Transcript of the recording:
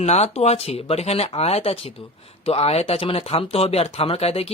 না তো আছে, বাট এখানে আয়াত আছে, তো আয়াত আছে মানে থামতে হবে। আর থামার কায়দা কি?